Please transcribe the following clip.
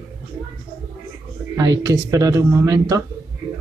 Hay que esperar un momento.